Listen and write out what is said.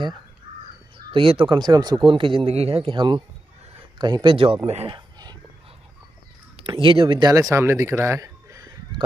है। तो ये तो कम से कम सुकून की ज़िंदगी है कि हम कहीं पे जॉब में हैं। ये जो विद्यालय सामने दिख रहा है।